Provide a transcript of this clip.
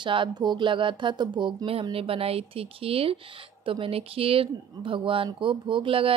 प्रसाद भोग लगा था, तो भोग में हमने बनाई थी खीर। तो मैंने खीर भगवान को भोग लगाया।